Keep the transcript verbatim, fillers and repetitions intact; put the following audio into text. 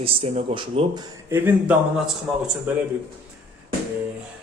Sistemə qoşulub. Evin damına çıxmaq üçün belə bir e,